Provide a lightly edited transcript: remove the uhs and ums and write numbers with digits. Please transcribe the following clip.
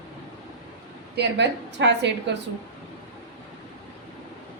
ત્યારબાદ છાશ એડ કરશું.